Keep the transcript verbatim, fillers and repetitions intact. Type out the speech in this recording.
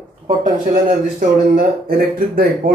Potential energy stored in the electric dipole.